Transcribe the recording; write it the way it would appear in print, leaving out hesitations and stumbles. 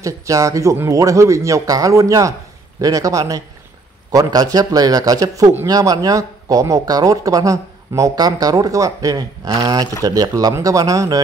Chà chà, cái ruộng lúa này hơi bị nhiều cá luôn nha. Đây này các bạn này. Con cá chép này là cá chép phụng nha bạn nhá. Có màu cà rốt các bạn ha. Màu cam cà rốt các bạn. Đây này. À chà chà, đẹp lắm các bạn ha. Đây.